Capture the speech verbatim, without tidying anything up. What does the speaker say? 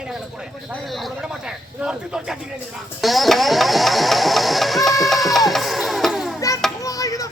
கூட அவளை விட மாட்டேன். துரத்தி துரத்தி அடிக்கிறேன். என் சூலாயுதம்.